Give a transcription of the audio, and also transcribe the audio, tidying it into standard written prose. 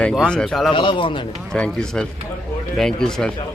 Thank you sir. చాలా బాగుందండి. Thank you sir. Thank you sir.